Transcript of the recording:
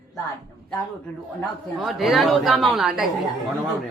တာတို့ဒီလိုအနောက်ဆင်း ဟောဒေတန်တို့ကားမောင်းလာတိုက်ခိုင်း ဘောနမ။